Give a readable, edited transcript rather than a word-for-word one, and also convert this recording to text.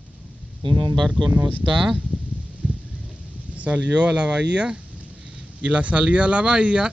Un barco no está. Salió a la bahía. Y la salida a la bahía.